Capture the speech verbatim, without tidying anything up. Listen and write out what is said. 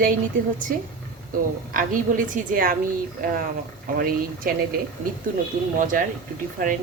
বিদায় নিতে হচ্ছে। তো আগেই বলেছি যে আমি আমার এই চ্যানেলে নিত্য নতুন মজার একটু ডিফারেন্ট।